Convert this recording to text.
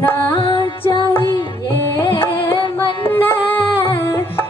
चाहिए मन्नै।